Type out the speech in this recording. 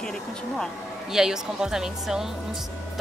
Querer continuar. E aí os comportamentos são uns